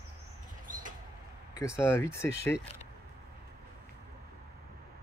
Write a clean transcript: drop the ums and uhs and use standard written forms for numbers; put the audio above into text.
Que ça a vite séché.